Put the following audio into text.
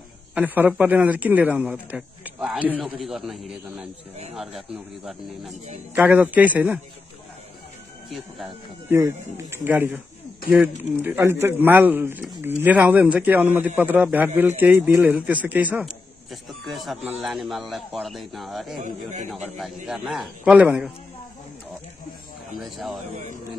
अनि फरक पर्ने मान्छे किन लिएर आउनुभएको त ट्र्याक्टर? हामी नोकरी गर्न हिँडेको मान्छे होइन, अर्काको नोकरी गर्ने मान्छे। कागजात केही छैन? के को कागज? यो गाडीको यो अलि माल लिएर आउँदै हुन्छ के अनुमति पत्र, भ्याट बिल, केही बिलहरू त्यस्तो केही छ? त्यस्तो क्रेसरमा लाने माललाई पर्दैन अरे एउटै नगरपालिकामा। कसले भनेको? हाम्रै साहुहरू।